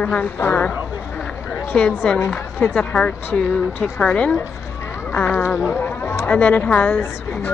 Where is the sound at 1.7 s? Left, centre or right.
Centre.